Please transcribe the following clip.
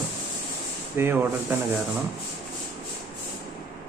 ഇതേ ഓർഡറിൽ തന്നെ കയറണം.